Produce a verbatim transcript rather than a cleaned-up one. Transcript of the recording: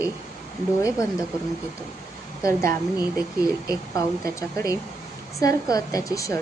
डोळे बंद करून घेतो. तर दामिनी देखील एक पाऊल त्याच्याकडे सरकत त्याचे शर्ट.